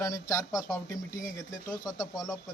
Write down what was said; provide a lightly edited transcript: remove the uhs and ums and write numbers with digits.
आनी 4-5 फावटी मिटिंगे घेतले, तो स्वता फॉलोअप.